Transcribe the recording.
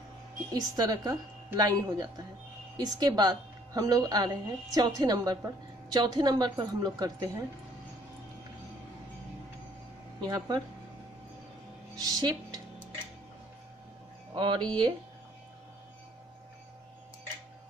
कि इस तरह का लाइन हो जाता है। इसके बाद हम लोग आ रहे हैं चौथे नंबर पर। चौथे नंबर पर हम लोग करते हैं यहाँ पर शिफ्ट और ये।